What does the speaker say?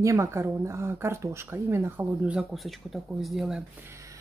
Не макароны, а картошка. Именно холодную закусочку такую сделаем.